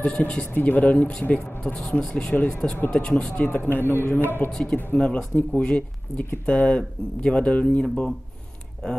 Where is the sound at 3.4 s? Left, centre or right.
Left.